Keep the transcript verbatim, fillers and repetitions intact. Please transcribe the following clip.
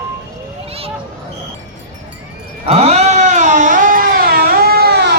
ఆ, ఆ, ఆ.